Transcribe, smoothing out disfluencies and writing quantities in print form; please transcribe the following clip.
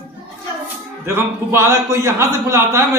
देखो हम गुब्बारा को यहाँ से फुलाता है, मैं।